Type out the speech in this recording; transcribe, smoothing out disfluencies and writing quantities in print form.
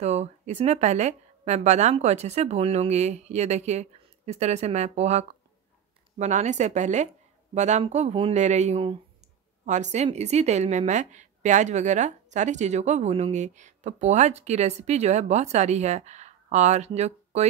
तो इसमें पहले मैं बादाम को अच्छे से भून लूँगी। ये देखिए, इस तरह से मैं पोहा बनाने से पहले बादाम को भून ले रही हूँ और सेम इसी तेल में मैं प्याज वगैरह सारी चीज़ों को भूनूंगी। तो पोहा की रेसिपी जो है बहुत सारी है और जो कोई।